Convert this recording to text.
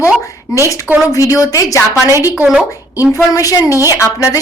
Next কোনো ভিডিওতে জাপানেরই কোনো ইনফরমেশন নিয়ে আপনাদের।